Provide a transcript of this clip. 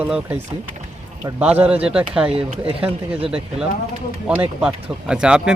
পোলাও খাইছি, বাট বাজারে যেটা খাই এখান থেকে যেটা খেলাম অনেক পার্থক্য। আচ্ছা, আপনি।